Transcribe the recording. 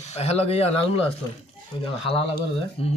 Hello গিয়া নাজমুল আসলো, ওই যে হালা হালা করে।